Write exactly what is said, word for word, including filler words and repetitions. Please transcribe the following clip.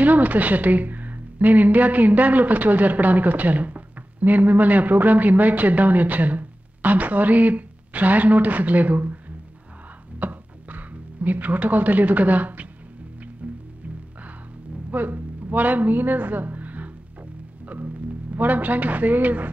You know Mister Shetty, నేను ఇండియాకి ఇండియాలో ఫెస్టివల్ జరపడానికి వచ్చాను. నేను మిమ్మల్ని ఆ ప్రోగ్రామ్కి ఇన్వైట్ చేద్దామని వచ్చాను. I'm sorry, prior notice ఇవ్వలేదు. మీ ప్రోటోకాల్ తెలియదు కదా. What I mean is, what I'm trying to say is.